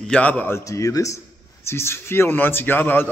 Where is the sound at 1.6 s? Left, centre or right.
Left.